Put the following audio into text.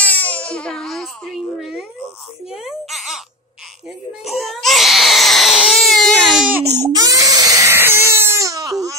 She's almost 3 months. Yes? Yes, my dog.